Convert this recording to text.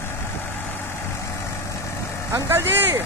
Uncle ji.